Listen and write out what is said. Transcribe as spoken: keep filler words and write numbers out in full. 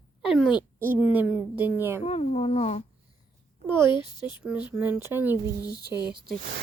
Albo innym dniem. Albo no. Bo jesteśmy zmęczeni, widzicie, jesteśmy.